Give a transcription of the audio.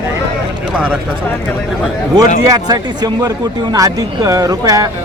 महाराष्ट्राचा मुख्यमंत्री होईल. वोट जिहादसाठी 100 कोटीहून अधिक रुपया.